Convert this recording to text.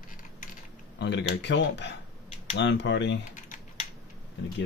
I'm going to go co-op, LAN party. I'm going to give